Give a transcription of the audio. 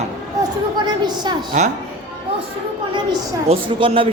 অশ্রুকণা বিশ্বাস। হ্যাঁ, অশ্রুকণা বিশ্বাস। অশ্রুকন্যা।